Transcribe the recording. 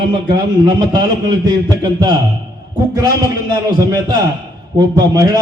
ನಮ್ಮ ತಾಲೂಕಿನಲ್ಲಿ ಇರ್ತಕ್ಕಂಥ ಕುಗ್ರಾಮಗಳಿಂದ ಸಮೇತ ಒಬ್ಬ ಮಹಿಳಾ.